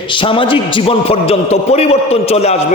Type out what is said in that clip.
সামাজিক জীবন পর্যন্ত পরিবর্তন চলে আসবে।